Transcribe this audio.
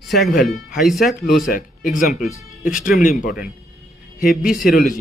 Sac value, high sac, low sac, examples, extremely important. Hep B serology.